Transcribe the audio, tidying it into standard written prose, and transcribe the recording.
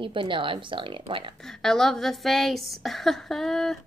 But no, I'm selling it. Why not? I love the face.